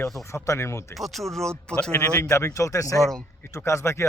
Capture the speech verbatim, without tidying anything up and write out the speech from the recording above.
সপ্তাহের মধ্যে। প্রচুর রোদ, প্রচুর এডিটিং ডাবিং চলতেছে, গরম। একটু কাজ বাকি।